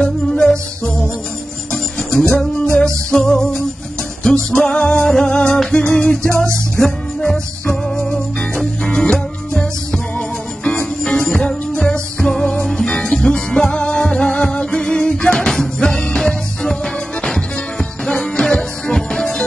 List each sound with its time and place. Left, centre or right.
0.0 s music: centre
2.4 s music: centre; by 10.9 s left
11.1 s music: centre